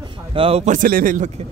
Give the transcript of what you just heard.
हाँ, ऊपर से ले ले लोग।